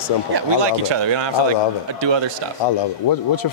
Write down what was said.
Simple. Yeah, we like each other. We don't have to do other stuff. I love it. What's your